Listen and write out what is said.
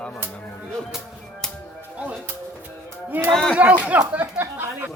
မှာ memory ရှိတယ်။ ဟုတ်လေ။ မရောက်။